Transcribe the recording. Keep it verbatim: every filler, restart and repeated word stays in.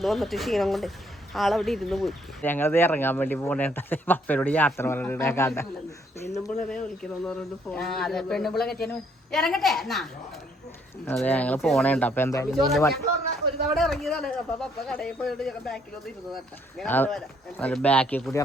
വന്നിട്ട് ക്ഷീണം കൊണ്ട് ആളവിടെ ഇരുന്ന് പോയി. ഞങ്ങളത് ഇറങ്ങാൻ വേണ്ടി പോണേണ്ട, പപ്പയോട് യാത്ര പറഞ്ഞിട്ട് കണ്ട. പെണ്ണുമ്പിള്ളനെ വിളിക്കണമെന്ന് പറഞ്ഞിട്ട് ഫോൺ. അതെ, പെണ്ണുമ്പിള്ള കെട്ടിയനു ഇറങ്ങട്ടെ എന്നാ. അതെ, ഞങ്ങൾ പോണേണ്ട. അപ്പൊ എന്തായാലും ഇതിന്റെ വ- ഒരു തവണ ഇറങ്ങിയതാണ്. അപ്പൊ പപ്പ കടയിൽ പോയിട്ട് ഞങ്ങൾ ബാക്കിലൊന്ന് ഇരുന്നതാ. ആ, നല്ല ബാക്കിൽ കൂടി.